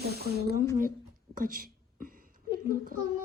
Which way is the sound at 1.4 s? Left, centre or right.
Right.